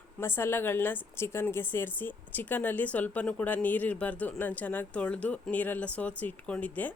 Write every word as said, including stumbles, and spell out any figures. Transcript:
ಮಸಾಲಗಳನ್ನ ಚಿಕನ್ಗೆ ಸೇರಿಸಿ, ಚಿಕನಲ್ಲಿ ಸ್ವಲ್ಪನೂ ಕೂಡ ನೀರಿರಬಾರ್ದು. ನಾನು ಚೆನ್ನಾಗಿ ತೊಳೆದು ನೀರೆಲ್ಲ ಸೋಸಿ ಇಟ್ಕೊಂಡಿದ್ದೆ.